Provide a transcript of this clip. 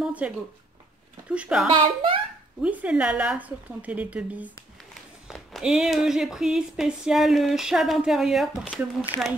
Thiago. Touche pas. Hein. Oui, c'est Lala sur ton Teletubbies. Et j'ai pris spécial chat d'intérieur parce que mon chat,